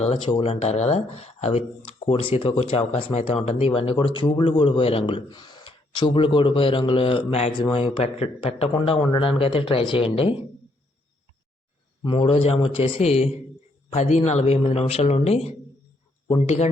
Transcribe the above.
చెవులు అంటారు కదా, అవి కోడి సీతకు వచ్చే అవకాశం అయితే ఉంటుంది. ఇవన్నీ కూడా చూపులు కూడిపోయే రంగులు. చూపులు కూడిపోయే రంగులు మ్యాక్సిమం పెట్టకుండా ఉండడానికి అయితే ట్రై చేయండి. మూడో జాము వచ్చేసి 10:48 నిమిషాల నుండి 1.